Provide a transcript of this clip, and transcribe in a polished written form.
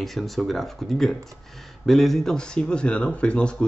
No seu gráfico de Gantt. Beleza? Então, se você ainda não fez nosso curso